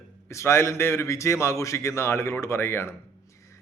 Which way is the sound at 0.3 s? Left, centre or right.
Left.